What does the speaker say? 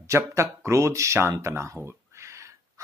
जब तक क्रोध शांत ना हो।